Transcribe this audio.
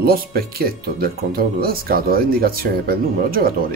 Lo specchietto del contenuto della scatola, l'indicazione per il numero giocatori.